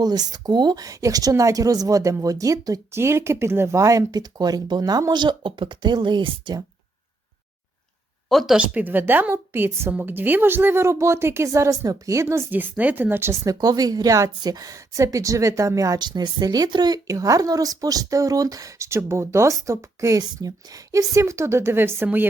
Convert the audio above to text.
Листку, якщо навіть розводимо в воді, то тільки підливаємо під корінь, бо вона може опекти листя. Отож, підведемо підсумок. Дві важливі роботи, які зараз необхідно здійснити на часниковій грядці. Це підживити аміачною селітрою і гарно розпушити ґрунт, щоб був доступ кисню. І всім, хто додивився моє